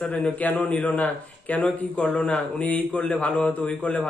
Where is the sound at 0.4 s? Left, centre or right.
Left.